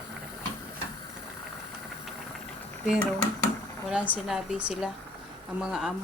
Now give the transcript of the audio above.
Pero walang sinabi sila ang mga amo.